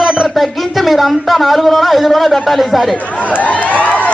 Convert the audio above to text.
తగ్గించి మీరంతా 4లోనో 5లోనో పెట్టాలి ఈసారి.